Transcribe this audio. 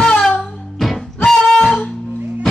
Love.